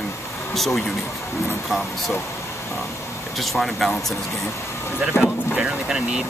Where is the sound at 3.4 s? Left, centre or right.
Centre.